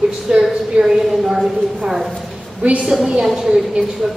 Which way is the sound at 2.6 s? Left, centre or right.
Right.